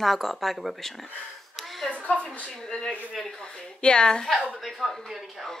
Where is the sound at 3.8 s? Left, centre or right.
Left; by 5.1 s centre.